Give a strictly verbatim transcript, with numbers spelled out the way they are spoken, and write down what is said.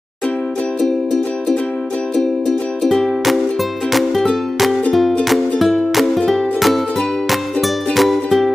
(no speech)